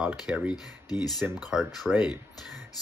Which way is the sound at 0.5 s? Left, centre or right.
Left.